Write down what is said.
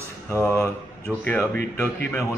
जो कि अभी टर्की में होने।